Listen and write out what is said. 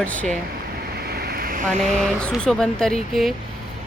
છે અને સુશોભન તરીકે.